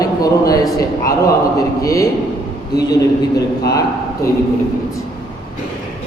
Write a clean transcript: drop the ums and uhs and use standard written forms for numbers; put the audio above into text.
Corona এসে আরও আমাদেরকে দুইজনের ভিতরে ফাঁক তৈরি করে দিয়েছে।